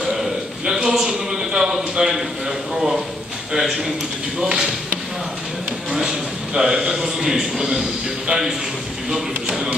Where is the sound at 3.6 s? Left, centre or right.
Centre.